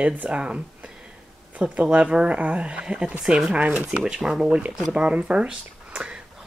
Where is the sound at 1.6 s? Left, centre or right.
Right; by 4.5 s centre.